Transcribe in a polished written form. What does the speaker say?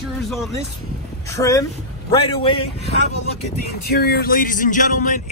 On this trim right away, have a look at the interior, ladies and gentlemen.